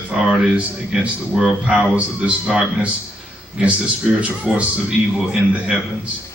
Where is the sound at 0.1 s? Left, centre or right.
Centre.